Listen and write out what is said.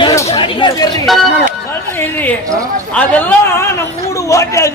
அடிக்காத இரு. சொல்றேன் இரு. அதெல்லாம் நம்ம வீடு ஓட்டாது.